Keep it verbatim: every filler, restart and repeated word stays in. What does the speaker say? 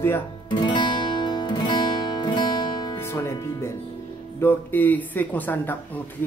Li sonnen pi bèl. Donk, e se konsa n t ap montre.